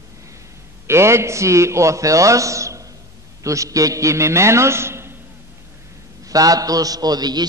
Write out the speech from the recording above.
Έτσι ο Θεός τους κεκοιμημένους θα τους οδηγήσει.